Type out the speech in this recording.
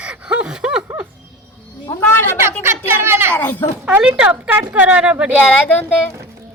હું કહું બધી બુટ્ટી પહેરાઈ દઉં. અલી, ટપકા જ કરવાના પડે. પહેરાઈ દો ને તે.